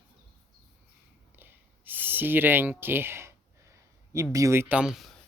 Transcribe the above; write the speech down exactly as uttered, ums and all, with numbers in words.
Сіренький. І білий там.